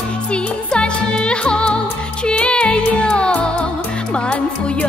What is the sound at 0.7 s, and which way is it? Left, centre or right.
Music, left.